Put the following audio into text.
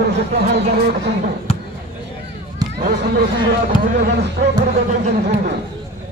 ପ୍ରହାର ଜାରି ରଖିଛନ୍ତି। ବହୁତ ସୁନ୍ଦର ସୁନ୍ଦର ମୂଲ୍ୟବାନ ଷ୍ଟ୍ରୋକ୍ ଗୁଡ଼ିକ ଦେଇଛନ୍ତି।